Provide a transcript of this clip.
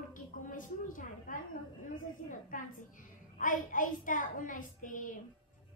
Porque como es muy larga, no sé si lo alcance. Ahí está una.